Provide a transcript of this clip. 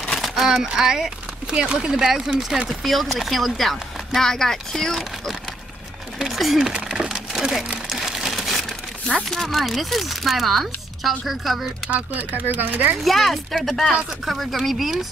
I can't look in the bag, so I'm just going to have to feel because I can't look down. Now I got two. Oh, okay. That's not mine. This is my mom's chocolate covered gummy bears. Yes, they're the best. Chocolate covered gummy beans.